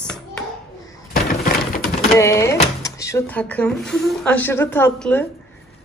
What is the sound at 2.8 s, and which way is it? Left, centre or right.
A woman's voice, centre.